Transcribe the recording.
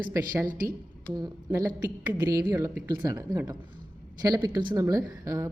Speciality നല്ല തിക്ക് ഗ്രേവിയുള്ള പിക്കിൾസാണ്. ഇത് കണ്ടോ, ചില പിക്കിൾസ് നമ്മൾ